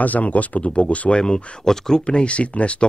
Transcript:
Azam Gospodu Bogu svojemu od krupne i sitne stoke.